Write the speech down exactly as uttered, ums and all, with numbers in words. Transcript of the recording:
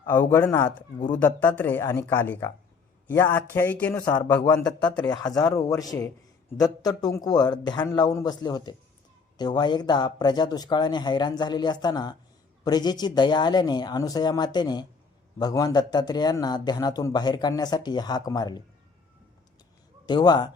अवघडनाथ, गुरु दत्तात्रय आणि कालिका. या आख्यायिकेनुसार भगवान दत्तात्रय हजारो वर्षे दत्त टुंकवर ध्यान लावून बसले होते. तेव्हा एकदा प्रजा दुष्काळाने हैराण झालेली असताना प्रजेची दया आल्याने अनुसया मातेने भगवान दत्तात्रेयांना ध्यानातून बाहेर काढण्यासाठी हाक मारली. तेव्हा.